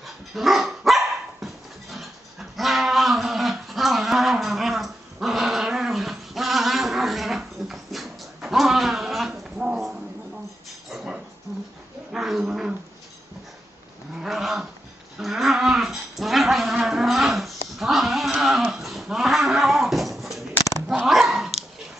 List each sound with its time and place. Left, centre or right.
0.0 s dog: centre
8.4 s a sound: centre
9.3 s a sound: centre
11.5 s dog: right
12.1 s dog: centre
14.2 s dog: centre
15.1 s livestock: centre
18.4 s a sound: centre
21.0 s dog: centre